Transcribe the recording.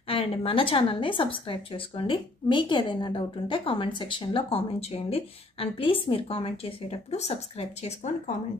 And మన ఛానల్ని subscribe చేసుకోండి. మీకు ఏదైనా డౌట్ ఉంటే కామెంట్ సెక్షన్లో కామెంట్ చేయండి. అండ్ ప్లీజ్ మీరు కామెంట్ చేసేటప్పుడు సబ్స్క్రైబ్ చేసుకొని కామెంట్.